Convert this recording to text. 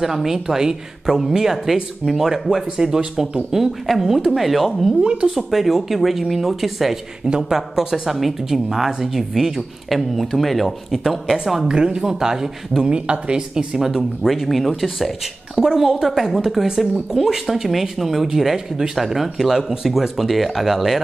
Armazenamento aí para o Mi A3, memória UFC 2.1, é muito melhor, muito superior que o Redmi Note 7. Então, para processamento de imagens, de vídeo, é muito melhor. Então, essa é uma grande vantagem do Mi A3 em cima do Redmi Note 7. Agora, uma outra pergunta que eu recebo constantemente no meu direct do Instagram, que lá eu consigo responder a galera.